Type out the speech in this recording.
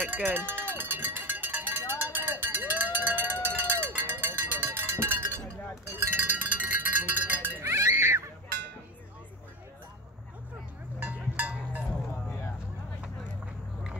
Good.